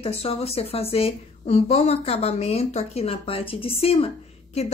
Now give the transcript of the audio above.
É só você fazer um bom acabamento aqui na parte de cima, que